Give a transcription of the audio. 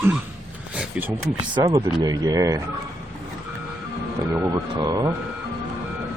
이게 정품 비싸거든요, 이게. 일단 요거부터.